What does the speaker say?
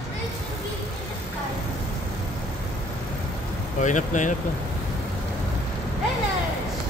Oh, enough na, enough na. Finish!